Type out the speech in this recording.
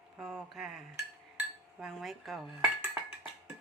พอค่ะ วางไว้ก่อน